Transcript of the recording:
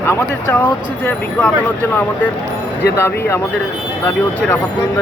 আমাদের চাওয়া হচ্ছে যে বিজ্ঞ আদালত যেন আমাদের যে দাবি, আমাদের দাবি হচ্ছে রাফাত মজুমদার।